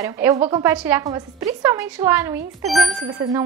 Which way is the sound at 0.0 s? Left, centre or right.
Centre.